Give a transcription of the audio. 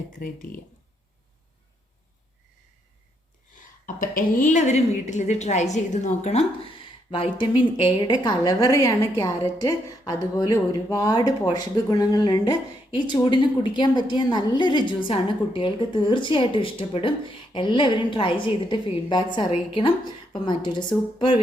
Decorate ചെയ്യാം. അപ്പം എല്ലാവരും വീട്ടിലിത് ട്രൈ ചെയ്ത് നോക്കണം. വൈറ്റമിൻ എയുടെ കലവറയാണ് ക്യാരറ്റ്. അതുപോലെ ഒരുപാട് പോഷക ഗുണങ്ങളുണ്ട്. ഈ ചൂടിന് കുടിക്കാൻ പറ്റിയ നല്ലൊരു ജ്യൂസാണ്. കുട്ടികൾക്ക് തീർച്ചയായിട്ടും ഇഷ്ടപ്പെടും. എല്ലാവരും ട്രൈ ചെയ്തിട്ട് ഫീഡ്ബാക്ക്സ് അറിയിക്കണം. അപ്പം മറ്റൊരു സൂപ്പർ